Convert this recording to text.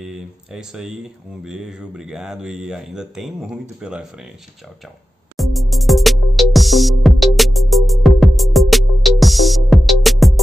É isso aí, um beijo, obrigado e ainda tem muito pela frente. Tchau, tchau.